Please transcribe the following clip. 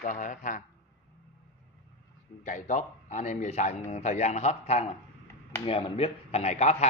Hơi hết than, chạy tốt, anh em về xài thời gian nó hết than mà nghề mình biết thằng này có than.